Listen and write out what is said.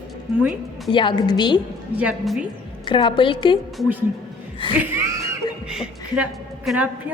Ми, Як дві як дві крапельки. Uy. Крапля.